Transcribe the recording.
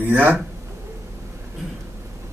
Seguridad.